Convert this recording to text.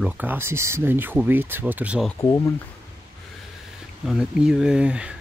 Locaties, dat je niet goed weet wat er zal komen. Dan het nieuwe.